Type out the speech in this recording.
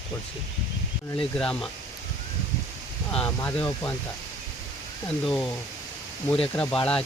ಕೊಡಿಸಿ. ಹಳ್ಳಿ ಗ್ರಾಮ, ಮಹಾದೇವಪ್ಪ ಅಂತ. ನಂದು 3 ಎಕರೆ ಭಾಳ.